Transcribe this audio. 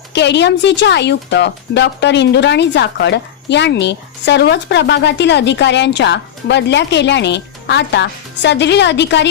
केडीएमसीचे आयुक्त डॉक्टर इंदुराणी जाखड यांनी सर्वच प्रभागातील अधिकाऱ्यांच्या बदल्या केल्याने आता सदरील अधिकारी.